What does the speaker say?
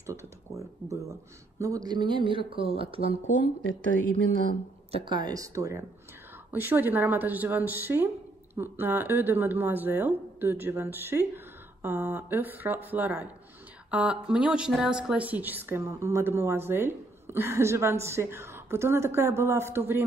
Что-то такое было. Но вот для меня Miracle от Lancôme — это именно такая история. Еще один аромат от Givenchy, Eau de Mademoiselle de Givenchy, Eau Florale. Мне очень нравилась классическая Mademoiselle Givenchy. Вот она такая была в то время.